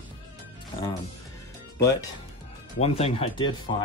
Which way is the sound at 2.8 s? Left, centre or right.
Left.